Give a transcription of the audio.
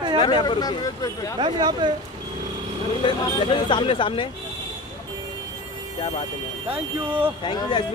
Ma'am यहाँ पर रुकिए। मैम यहाँ पे। जैसे सामने सामने। क्या बात है ma'am. Thank you. Thank you.